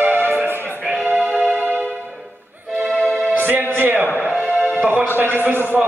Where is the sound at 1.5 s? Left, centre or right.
Right.